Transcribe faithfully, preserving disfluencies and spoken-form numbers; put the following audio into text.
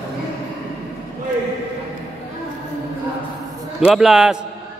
Dua belas.